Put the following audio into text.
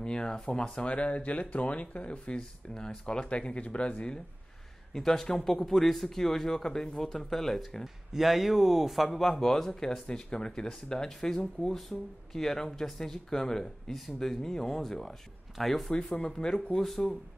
Minha formação era de eletrônica, eu fiz na Escola Técnica de Brasília. Então acho que é um pouco por isso que hoje eu acabei voltando para a elétrica, né? E aí o Fábio Barbosa, que é assistente de câmera aqui da cidade, fez um curso que era de assistente de câmera, isso em 2011, eu acho. Aí eu fui, foi meu primeiro curso.